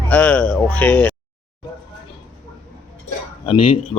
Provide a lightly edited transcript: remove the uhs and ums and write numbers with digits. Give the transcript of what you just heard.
เออ โอเค อันนี้